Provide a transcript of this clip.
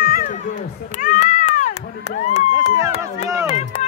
Let's go, let's go.